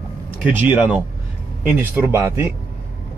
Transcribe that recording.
Che girano indisturbati.